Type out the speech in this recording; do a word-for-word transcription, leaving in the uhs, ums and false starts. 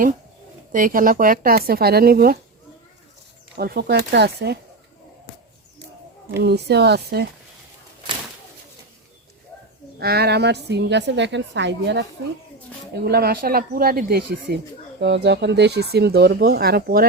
তো এখানে কয়েকটা আছে, ফায়রা নিব, অল্প কয়েকটা আছে, নিচেও আছে। আর আমার সিম গাছে দেখেন ছাই দিয়ে রাখছি, এগুলা মাসালা পুরাটি দেশি সিম। তো যখন দেশি সিম ধরবো আরো পরে।